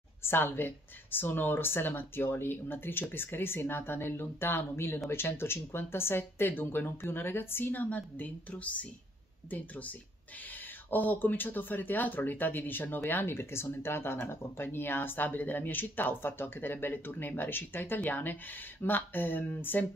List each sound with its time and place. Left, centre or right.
0.2 s speech: left